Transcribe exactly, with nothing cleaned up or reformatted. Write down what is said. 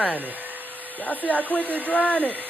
It. Y'all see how quick it's drying it?